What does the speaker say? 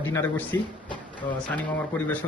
ডিনারে বসছি। তো সানি মামার পরিবেশন।